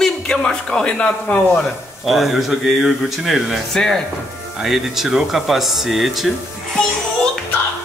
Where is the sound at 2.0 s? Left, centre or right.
Centre.